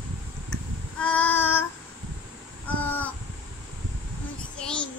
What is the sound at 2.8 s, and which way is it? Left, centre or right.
Crow, centre.